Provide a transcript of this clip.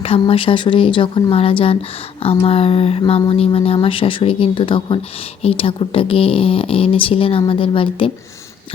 ঠাম্মার শাশুড়ি যখন মারা যান, আমার মামনি মানে আমার শাশুড়ি কিন্তু তখন এই ঠাকুরটাকে এনেছিলেন আমাদের বাড়িতে।